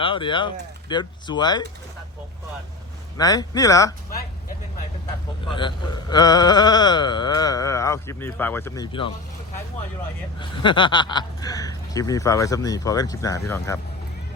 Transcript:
ยวเดี๋ยวเดี๋ยวสวย ตัดผมก่อน ไหน นี่เหรอ ไม่เอฟเป็นใหม่เป็นตัดผมก่อน เออเอาคลิปนี้ฝากไว้สำนีพี่น้อง ขายมั่วอยู่รอยเอ็ด คลิปนี้ฝากไว้สำนีพอกันคลิปหน้าพี่น้องครับ